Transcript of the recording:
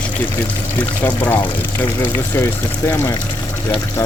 Підсобрали. Це вже з усієї системи, як.